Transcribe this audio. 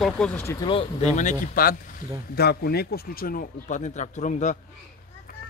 Koliko zaštitilo, da ima neki pad, da ako neko slučajno upadne traktorom da.